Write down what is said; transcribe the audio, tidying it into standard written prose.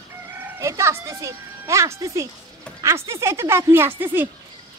এই তো আসতেছি, আসতেছি আসতেছি, এই তো ব্যাগ নিয়ে আসতেছি।